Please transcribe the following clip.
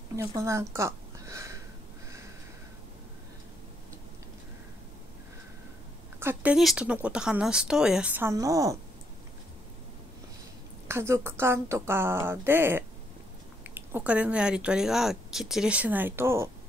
でもなんか勝手に人のこと話すと、やすさんの家族間とかでお金のやり取りがきっちりしてないと。